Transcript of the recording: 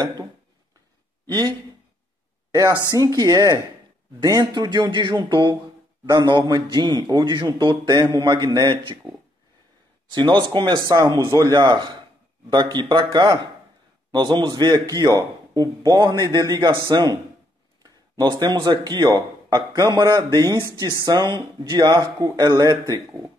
E é assim que é dentro de um disjuntor da norma DIN, ou disjuntor termomagnético. Se nós começarmos a olhar daqui para cá, nós vamos ver aqui, ó, o borne de ligação. Nós temos aqui, ó, a câmara de extinção de arco elétrico.